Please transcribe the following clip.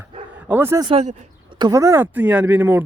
Ama sen sadece kafadan attın yani benim orada.